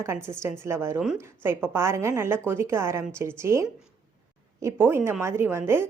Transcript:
கன்சிஸ்டன்சியில் வரும். ஸோ இப்போ பாருங்கள், நல்லா கொதிக்க ஆரம்பிச்சிருச்சு. இப்போது இந்த மாதிரி வந்து